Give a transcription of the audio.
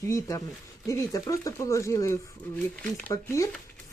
Квітами. Дивіться, просто положили в якийсь папір.